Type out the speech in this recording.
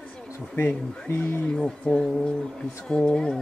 ソフェウフィオフォピスコ。